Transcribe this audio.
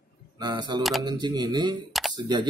Nah, saluran kencing ini sejajar.